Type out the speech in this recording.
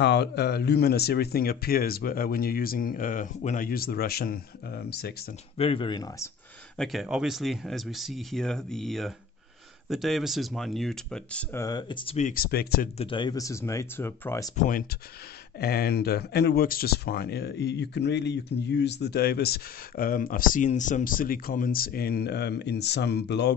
How luminous everything appears when you're using when I use the Russian sextant. Very, very nice. Okay, obviously, as we see here, the Davis is minute, but it's to be expected. The Davis is made to a price point, and it works just fine. You can use the Davis. I've seen some silly comments in some blogs.